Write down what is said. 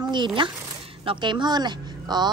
000 nhá. Nó kém hơn này. Có.